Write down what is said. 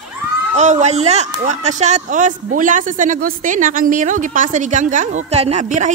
Oh, wala. Wa ka shot. Oh, bula sa San Agustin, nakang Miro, gipasa ni Ganggang. O kana, birahi.